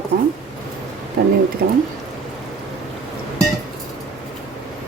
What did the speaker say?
தண்ணி ஊற்றிக்கலாம்.